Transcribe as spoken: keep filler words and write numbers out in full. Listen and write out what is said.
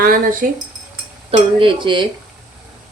छान असे तळून घ्यायचे.